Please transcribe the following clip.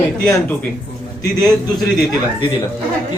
ती आण टोपी, ती दे, दुसरी दे तिला, दीदीला.